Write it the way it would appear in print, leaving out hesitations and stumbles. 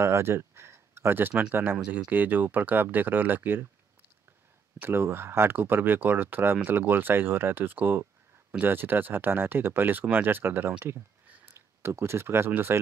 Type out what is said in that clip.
Adjustment करना है मुझे, क्योंकि जो ऊपर का आप देख रहे हो लकीर, मतलब हार्ट के ऊपर भी एक और थोड़ा मतलब गोल साइज हो रहा है, तो इसको मुझे अच्छी तरह से हटाना है, ठीक है। पहले इसको मैं एडजस्ट कर दे रहा हूँ, ठीक है। तो कुछ इस प्रकार से मुझे सही।